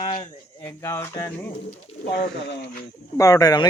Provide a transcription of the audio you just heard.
11টা নিয়ে। 12টা এরকম।